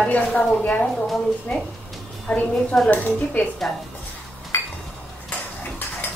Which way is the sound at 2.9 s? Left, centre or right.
Left.